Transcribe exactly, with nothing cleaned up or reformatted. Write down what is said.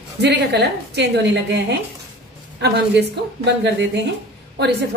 जीरे का colour change होने लग गया है। अब हम गैस को बंद कर देते हैं और इसे।